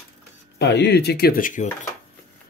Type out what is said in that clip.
А, и этикеточки вот.